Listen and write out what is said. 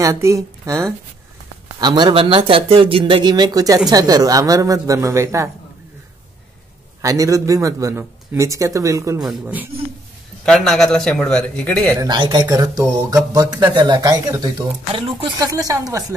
आती हाँ? अमर बनना चाहते हो जिंदगी में कुछ अच्छा करो, अमर मत बनो बेटा, अनिरुद्ध भी मत बनो, मिचक्या तो बिल्कुल मत बनो. काढ नाकातला शेंबूड बाहेर, इकडे ये. अरे नाही काय करत तो, गप बघ ना त्याला काय करतोय तो. अरे लुकूस कसलं शांत बसलं.